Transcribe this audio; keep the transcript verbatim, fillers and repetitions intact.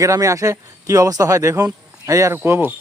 গ্রামে আসে কি অবস্থা হয় দেখুন, এই আর করবো।